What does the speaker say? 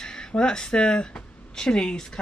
Well, that's the chilies.